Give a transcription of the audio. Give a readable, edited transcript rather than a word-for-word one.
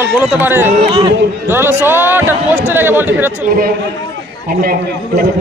গোল হতে পারে, জোরালো শট আর পোস্টে লেগে বলটি ফেরত চলে।